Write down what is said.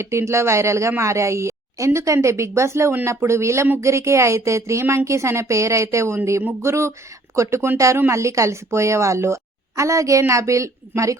నెట్టింట్లో వైరల్గా మారాయి. ఎందుకంటే బిగ్ బాస్లో ఉన్నప్పుడు వీళ్ళ ముగ్గురికి అయితే త్రీ మంకీస్ అనే పేరు అయితే ఉంది. ముగ్గురు కొట్టుకుంటారు, మళ్ళీ కలిసిపోయేవాళ్ళు. అలాగే నబీల్ మరి.